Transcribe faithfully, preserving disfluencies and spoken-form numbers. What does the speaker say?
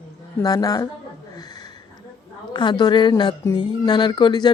নানার আদরের নাতনি, নানার কলিজার।